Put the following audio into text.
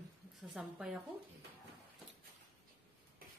Sasampay ako.